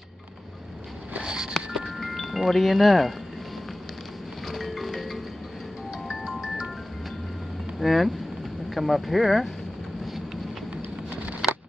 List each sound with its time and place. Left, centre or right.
1.2 s music: centre
1.9 s chime: centre
4.5 s music: centre
6.2 s music: centre
7.8 s speech: centre
11.4 s a sound: centre